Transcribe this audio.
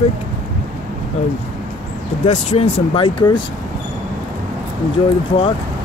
Pedestrians and bikers enjoy the park.